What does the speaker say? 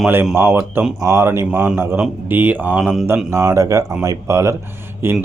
மாவட்டம் ஆரணி மாநகரம் டி. ஆனந்தன் நாடக அமைப்பாளர். இன்று.